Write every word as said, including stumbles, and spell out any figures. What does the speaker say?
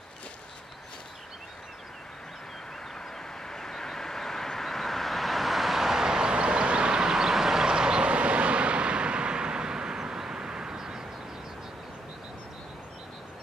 (no speech)